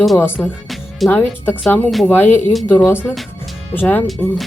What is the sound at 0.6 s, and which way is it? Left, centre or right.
Music, centre.